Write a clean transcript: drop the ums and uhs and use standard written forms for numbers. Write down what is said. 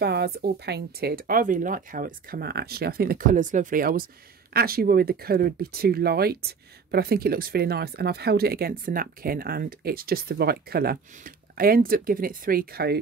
Vase all painted. I really like how it's come out actually. I think the colour's lovely. I was actually worried the colour would be too light, but I think it looks really nice, and I've held it against the napkin and it's just the right colour. I ended up giving it 3 coats.